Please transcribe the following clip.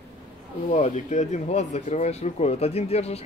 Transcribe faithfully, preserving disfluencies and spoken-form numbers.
Владик, ты один глаз закрываешь рукой. Вот один держишь.